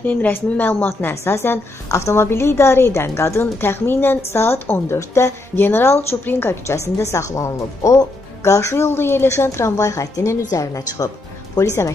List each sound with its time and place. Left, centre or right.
0.0 s a woman's voice: left
1.9 s a woman's voice: left
9.5 s a woman's voice: left